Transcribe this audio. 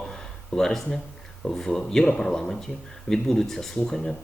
Вересня в Європарламенті відбудуться слухання.